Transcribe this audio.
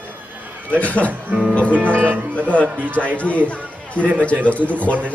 แล้วก็ขอบคุณมากครับ แล้วก็ดีใจที่ได้มาเจอกับทุกๆคนนะ